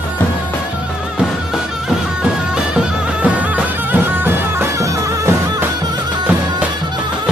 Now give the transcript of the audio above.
(no speech)